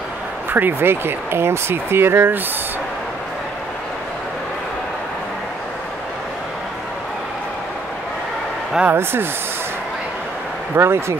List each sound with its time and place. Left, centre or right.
0.5 s speech: right
8.8 s speech: right
10.8 s speech: right